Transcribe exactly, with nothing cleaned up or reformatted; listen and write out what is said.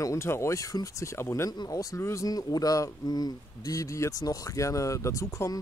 Unter euch fünfzig Abonnenten auslösen oder mh, die, die jetzt noch gerne dazukommen.